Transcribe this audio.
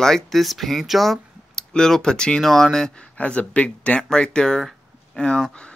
Like this paint job, little patina on it, has a big dent right there, you know.